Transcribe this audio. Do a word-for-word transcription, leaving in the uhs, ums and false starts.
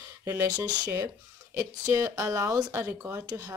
relationship. It uh, allows a record to have